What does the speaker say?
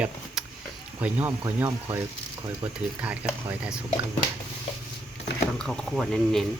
แบบ ข่อยยอม ข่อยยอม ข่อยบ่ถืกธาตุกับข่อย ถ้าส้มกับหวาน ต้องข้าวคั่วเน้นๆ